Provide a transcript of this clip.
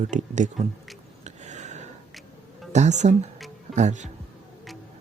দেখুন। তাহসান আর।